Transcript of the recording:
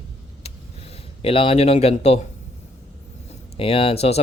Kailangan nyo ng ganto. Ayan. So, sa